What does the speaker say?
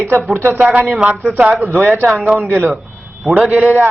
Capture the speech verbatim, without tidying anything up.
गाडीचं पुढचं चाक आणि मागचं चाक जोयाच्या अंगावून गेलं. पुढं गेलेल्या.